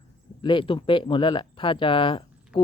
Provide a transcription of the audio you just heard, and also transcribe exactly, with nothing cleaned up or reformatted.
เละตุ้มเป๊ะหมดแล้วแหละถ้าจะ